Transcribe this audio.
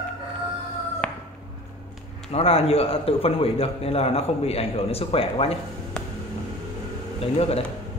Nó là nhựa tự phân hủy được nên là nó không bị ảnh hưởng đến sức khỏe các bác nhé. Lấy nước ở đây.